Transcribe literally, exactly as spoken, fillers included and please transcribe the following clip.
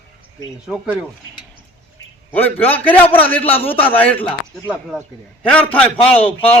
તે શું કર્યું? વળી ભેળા કર્યા પરા એટલા જોતા હતા એટલા. કેટલા ભેળા કર્યા? હેર થાય ફાળો ફાળો.